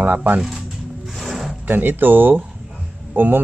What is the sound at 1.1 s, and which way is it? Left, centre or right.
Music, centre.